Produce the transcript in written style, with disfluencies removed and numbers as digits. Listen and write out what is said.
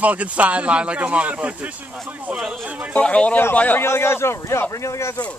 Fucking sideline like a motherfucker. Hold on, everybody up. Bring the other guys over. Yeah, bring the other guys over.